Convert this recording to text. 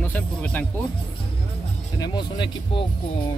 Conocen por Betancourt. Tenemos un equipo con